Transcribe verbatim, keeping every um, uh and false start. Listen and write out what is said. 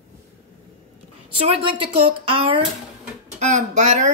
So we're going to cook our uh, butter.